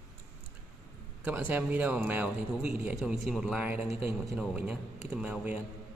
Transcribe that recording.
Các bạn xem video của mèo thấy thú vị thì hãy cho mình xin một like, đăng ký kênh của channel của mình nhé. Kitten Mèo VN.